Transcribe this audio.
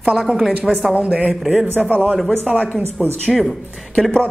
Falar com o cliente que vai instalar um DR para ele, você vai falar, olha, eu vou instalar aqui um dispositivo que ele